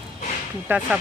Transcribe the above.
टूटा सा।